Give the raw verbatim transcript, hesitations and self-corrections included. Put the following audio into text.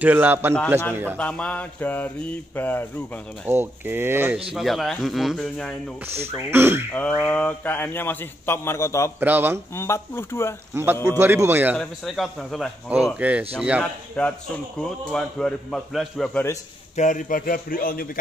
delapan belas Bang ya. Pertama dari baru Bang Soleh. Oke, Terus ini, Bang siap. Soleh, Mm-mm. mobilnya itu itu eh, K M-nya masih top Marco top. Berapa Bang? empat puluh dua. empat puluh dua ribu Bang ya. Service record Bang Soleh. Monggo. Yang Oke, siap. minat Datsun Go tahun dua ribu empat belas dua baris daripada beli all new.